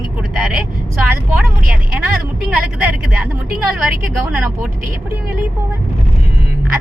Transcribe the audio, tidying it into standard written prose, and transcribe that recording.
கொடுத்தாரு. ஸோ அது போட முடியாது, ஏன்னா அது முட்டிங்காலுக்கு தான் இருக்குது. அந்த முட்டிங்கால் வரைக்கும் கவுனை நான் போட்டுட்டு எப்படி வெளியே போவேன்?